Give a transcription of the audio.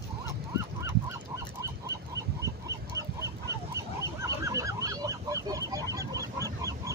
(no speech)